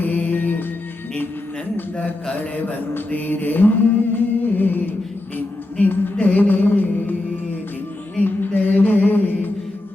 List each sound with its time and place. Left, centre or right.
0.0 s music: left
1.7 s a sound: left
6.1 s music: left
8.2 s music: left